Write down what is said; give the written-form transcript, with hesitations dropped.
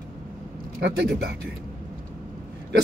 Now think about that.